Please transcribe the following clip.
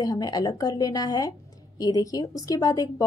हमें अलग कर लेना है। ये देखिए, उसके बाद एक